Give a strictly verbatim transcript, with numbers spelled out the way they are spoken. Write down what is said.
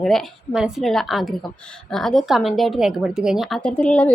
നിങ്ങളുടെ മനസ്സിലുള്ള ആഗ്രഹം അത് കമൻറ്റായിട്ട് രേഖപ്പെടുത്തി കഴിഞ്ഞാൽ അത്തരത്തിലുള്ള.